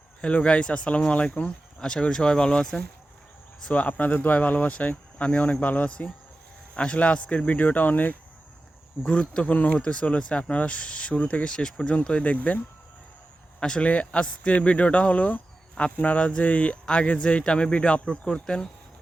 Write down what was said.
Hello guys, আসসালামু আলাইকুম। আশা করি সবাই ভালো আছেন। সো আপনাদের দোয়ায় ভালোবাসায় আমি অনেক ভালো আছি। আসলে আজকের ভিডিওটা অনেক গুরুত্বপূর্ণ হতে চলেছে, আপনারা শুরু থেকে শেষ পর্যন্তই দেখবেন। আসলে আজকের ভিডিওটা হলো, আপনারা যেই আগে যেই টাইমে ভিডিও আপলোড করতেন,